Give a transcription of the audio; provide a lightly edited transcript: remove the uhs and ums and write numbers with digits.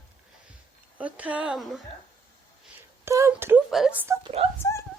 O tam. Tam trufel 100%.